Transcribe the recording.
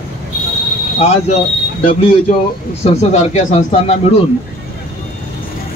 आज WHO संस्थेसारख्या संस्थांना मिळून.